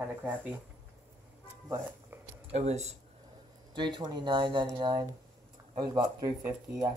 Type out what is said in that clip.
Kind of crappy, but it was $329.99. It was about $350. I